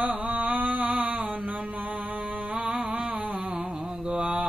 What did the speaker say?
ନମ।